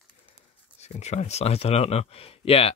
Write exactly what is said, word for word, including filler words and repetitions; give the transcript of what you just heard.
Just gonna try and slide that out now. Yeah,